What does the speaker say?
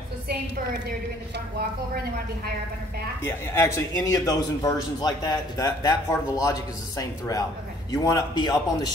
So same for if they're doing the front walkover and they want to be higher up on her back? Yeah, actually any of those inversions like that, that part of the logic is the same throughout. Okay. You want to be up on the